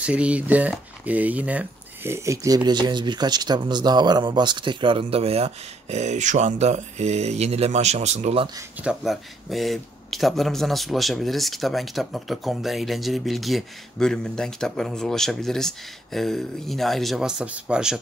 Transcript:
Seride yine ekleyebileceğimiz birkaç kitabımız daha var ama baskı tekrarında veya şu anda yenileme aşamasında olan kitaplar. Kitaplarımıza nasıl ulaşabiliriz? Kitabenkitap.com'da eğlenceli bilgi bölümünden kitaplarımıza ulaşabiliriz. Yine ayrıca WhatsApp sipariş.